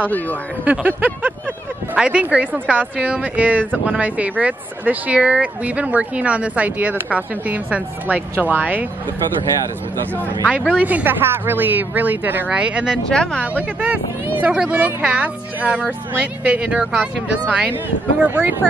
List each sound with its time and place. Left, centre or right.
0.7 s speech: right
10.5 s speech: centre
13.1 s speech: centre
13.4 s speech: centre